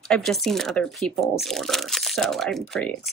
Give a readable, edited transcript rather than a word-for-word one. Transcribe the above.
I've just seen other people's orders, so I'm pretty excited.